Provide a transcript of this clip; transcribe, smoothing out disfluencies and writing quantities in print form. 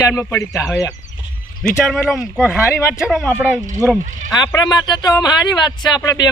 વિચારમાં પડી તા હોય એમ. વિચારમાં એટલે આમ કોઈ સારી વાત છે ને આમ આપણા ગુરમ. આપણા માટે તો આમ સારી વાત છે, આપણે બે.